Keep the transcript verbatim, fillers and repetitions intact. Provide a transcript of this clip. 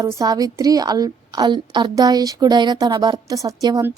సావిత్రి అర్ధాయుష్కుడైన తన భర్త సత్యవంతుని.